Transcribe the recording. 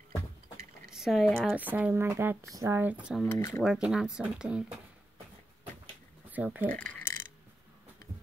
Sorry, outside my backyard, someone's working on something. So put.